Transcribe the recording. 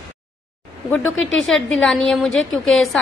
गुड्डू की T shirt दिलानी है मुझे, क्योंकि।